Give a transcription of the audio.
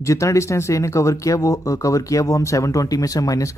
जितना डिस्टेंस ए ने कवर किया वो हम 720 में से माइनस।